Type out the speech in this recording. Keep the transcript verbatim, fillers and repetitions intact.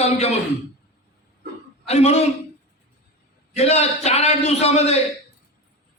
तालुक्यामधून. आणि म्हणून गेल्या चार आठ दिवसामध्ये.